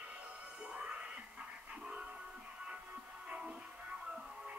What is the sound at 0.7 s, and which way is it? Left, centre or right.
Music, centre.